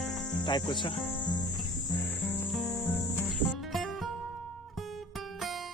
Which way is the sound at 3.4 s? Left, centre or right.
Centre.